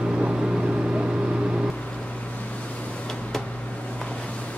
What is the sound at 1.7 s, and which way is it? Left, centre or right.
Vehicle, left.